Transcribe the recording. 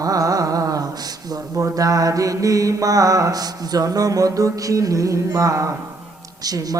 গর্ভধারিণী মা, জনম দুঃখিনী মা, সে।